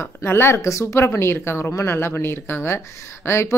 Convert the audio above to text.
நல்லா இருக்குது, சூப்பராக பண்ணியிருக்காங்க, ரொம்ப நல்லா பண்ணியிருக்காங்க. இப்போ.